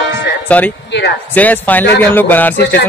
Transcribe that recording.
Sorry. So guys finally अभी हम लोग बनारसी स्टेशन।